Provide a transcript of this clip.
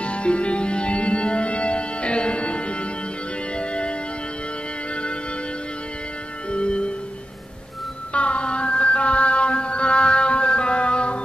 To be you and me.